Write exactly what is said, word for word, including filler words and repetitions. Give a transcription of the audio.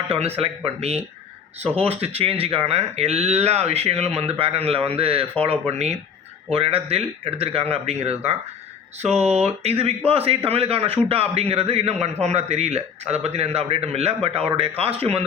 வந்து செலக்ட் பண்ணி, so host சேஞ்சுக்கான எல்லா விஷயங்களும் வந்து பேட்டர்னில் வந்து ஃபாலோ பண்ணி ஒரு இடத்தில் எடுத்திருக்காங்க அப்படிங்கிறது தான். ஸோ இது Bigg Boss eight தமிழுக்கான ஷூட்டா அப்படிங்கிறது இன்னும் கன்ஃபார்ம்டாக தெரியல. அதை பற்றின எந்த அப்டேட்டும் இல்லை. பட் அவருடைய காஸ்டியூம் வந்து.